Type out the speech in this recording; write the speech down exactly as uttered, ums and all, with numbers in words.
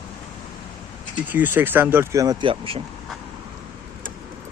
iki yüz seksen dört kilometre yapmışım.